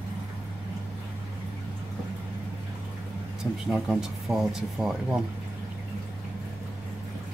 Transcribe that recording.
Temperature now gone to 40, 41.